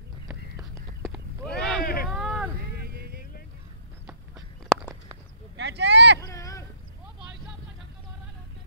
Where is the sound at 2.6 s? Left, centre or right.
Right.